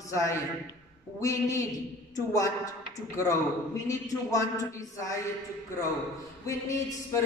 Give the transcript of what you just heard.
Desire. We need to want to grow. We need to want to desire to grow. We need spiritual.